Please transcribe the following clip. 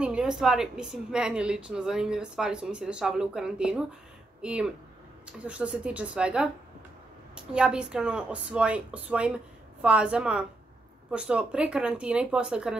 Zanimljive stvari, mislim, meni lično zanimljive stvari su mi se dešavale u karantinu i što se tiče svega, ja bi iskreno o svojim fazama, pošto pre karantina i posle karantina.